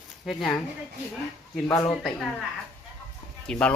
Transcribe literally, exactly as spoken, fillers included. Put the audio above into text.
เฮ็ดหยัง กินบาโรตีน กินบาโร